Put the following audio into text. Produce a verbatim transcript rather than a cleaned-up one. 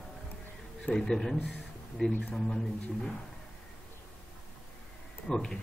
So అయితే friends, దీనికి సంబంధించింది. ఓకే.